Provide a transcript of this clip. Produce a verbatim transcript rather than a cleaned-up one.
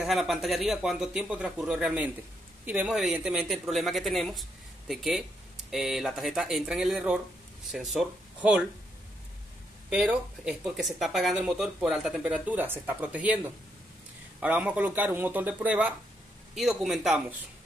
En la pantalla arriba cuánto tiempo transcurrió realmente. Y vemos evidentemente el problema que tenemos de que eh, la tarjeta entra en el error sensor Hall, pero es porque se está apagando el motor por alta temperatura, se está protegiendo. Ahora vamos a colocar un motor de prueba y documentamos.